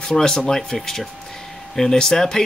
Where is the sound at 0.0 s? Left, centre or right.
Centre.